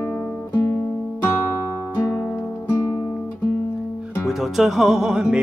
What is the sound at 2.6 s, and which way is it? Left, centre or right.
Music, left.